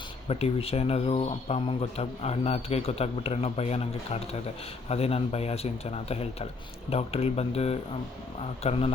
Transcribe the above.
But ಈ ವಿಷಯ ಏನಾದರೂ ಅಪ್ಪ ಅಮ್ಮಂಗೆ ಅಣ್ಣ ಅತ್ತಿಗೆ ಗೊತ್ತಾಗ್ಬಿಟ್ರೆ ಅನ್ನೋ ಭಯ ನನಗೆ ಕಾಡ್ತಾಯಿದೆ, ಅದೇ ನನ್ನ ಭಯ ಸಿಂಚನ ಅಂತ ಹೇಳ್ತಾಳೆ. ಡಾಕ್ಟ್ರ್ ಇಲ್ಲಿ ಬಂದು ಕರ್ಣನ.